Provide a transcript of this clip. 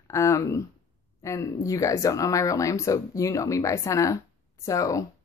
And you guys don't know my real name, so you know me by Senna. So.